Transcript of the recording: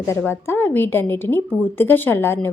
తర్వాత వీటన్నిటిని పూర్తిగా చల్లారనివ్వాలి.